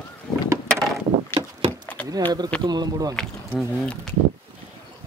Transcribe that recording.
இதுலேயும் நிறைய பேர் கொத்து முள்ளும் போடுவாங்க. ம்.